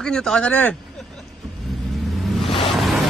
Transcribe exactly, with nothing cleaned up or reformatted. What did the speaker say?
Kinyo to sa.